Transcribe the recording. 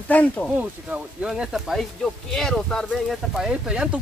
Contento. Puchica, yo en este país, yo quiero estar bien en este país, pero ya en tu